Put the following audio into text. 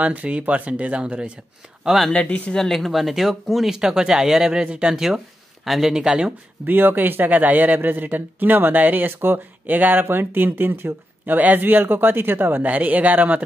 13 percentage आउँदो रहेछ। अब हामीलाई डिसिजन लेख्नुपर्ने थियो, कुन स्टकको चाहिँ higher average return थियो। हामीले निकाल्यौँ, बिओको stock has higher average return। किन भन्दाखेरि यसको 11.33 थियो। अब एचबिएलको कति थियो त भन्दाखेरि 11 मात्र।